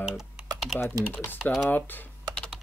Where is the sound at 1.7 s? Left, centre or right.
Left.